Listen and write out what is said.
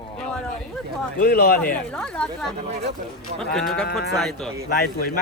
รอรออุ้ยพอ อุ้ยรอเนี่ย รอรอตัว มันขึ้นอยู่กับคนใส่ตัว ลายสวยมาก